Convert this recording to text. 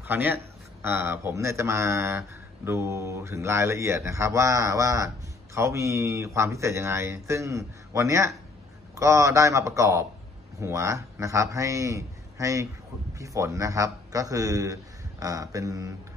คราวนี้ ผมเนี่ยจะมาดูถึงรายละเอียดนะครับว่าเขามีความพิเศษยังไง ซึ่งวันนี้ ก็ได้มาประกอบหัวนะครับให้พี่ฝนนะครับ ก็คือ เป็น